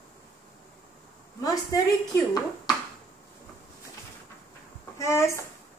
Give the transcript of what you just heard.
MasterEQ has